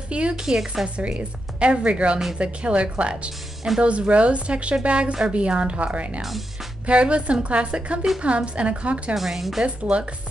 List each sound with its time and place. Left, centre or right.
0.1 s speech: right
0.4 s a woman's voice: centre
0.8 s a woman's voice: right
6.2 s music: centre
6.9 s a woman's voice: right
9.1 s speech: centre